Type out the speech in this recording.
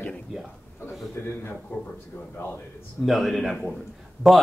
Yeah. But they didn't have corporate to go and validate it. So. No, they didn't have corporate. But.